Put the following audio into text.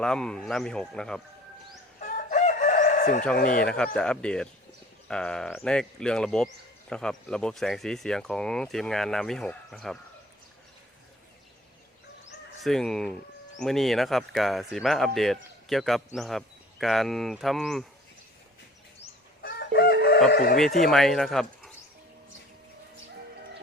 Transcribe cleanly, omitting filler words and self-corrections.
ลำน้ำมีหกนะครับ ซึ่งช่องนี้นะครับจะอัปเดต ในเรื่องระบบนะครับ ระบบแสงสีเสียงของทีมงานน้ำวิหกนะครับ ซึ่ง มื้อนี้นะครับกะสีมาอัปเดตเกี่ยวกับนะครับ การทำ ปรับปรุงเวทีใหม่นะครับ